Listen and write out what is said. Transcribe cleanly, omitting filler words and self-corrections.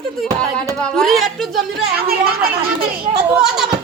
পুরি একটু জন্য।